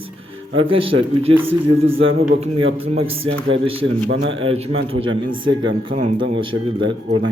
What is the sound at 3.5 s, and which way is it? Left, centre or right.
Speech, right.